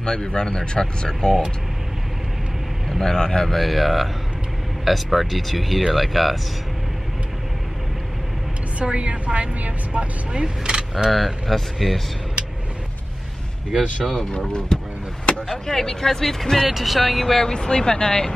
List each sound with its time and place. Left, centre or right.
0.0 s speech: left
3.0 s speech: centre
3.4 s speech: centre
8.7 s a woman's voice: right
10.3 s speech: right
11.1 s speech: centre
14.7 s vehicle: left
15.6 s speech: centre
16.6 s speech: centre
17.4 s speech: left